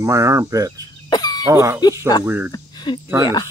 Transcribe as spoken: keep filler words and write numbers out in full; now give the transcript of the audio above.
My armpits. Oh, that was so weird. Trying Yeah. to